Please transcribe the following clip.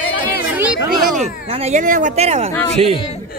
La Nayeli de Guatera, va. Sí.